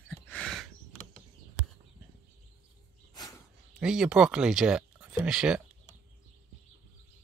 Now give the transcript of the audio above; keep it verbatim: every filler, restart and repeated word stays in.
Eat your broccoli, Jet. Finish it.